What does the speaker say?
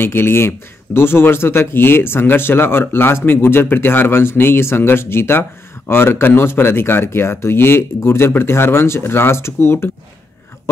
के लिए 200 वर्षों तक ये संघर्ष चला और लास्ट में गुर्जर प्रतिहार वंश ने ये संघर्ष जीता और कन्नौज पर अधिकार किया। तो ये गुर्जर प्रतिहार वंश, राष्ट्रकूट।